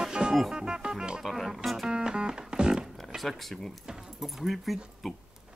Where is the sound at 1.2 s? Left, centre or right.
Centre.